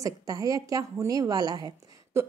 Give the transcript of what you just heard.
सकता है या क्या होने वाला है। तो।